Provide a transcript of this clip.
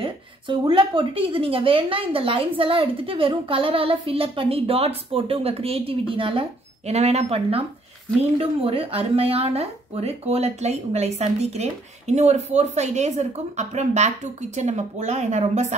So உள்ளே போட்டுட்டு இது நீங்கள் வேணா இந்த லைன்ஸ் எல்லாம் எடுத்துட்டு வெறும் கலரால் ஃபில்அப் பண்ணி டாட்ஸ் போட்டு உங்கள் க்ரியேட்டிவிட்டினால என்ன வேணால் பண்ணலாம். மீண்டும் ஒரு அருமையான ஒரு கோலத்தில் உங்களை சந்திக்கிறேன். இன்னும் ஒரு 4-5 டேஸ் இருக்கும். அப்புறம் back to kitchen நம்ம போகலாம். ஏன்னா ரொம்ப